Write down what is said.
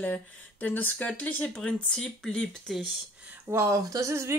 Denn das göttliche Prinzip liebt dich. Wow, das ist wirklich.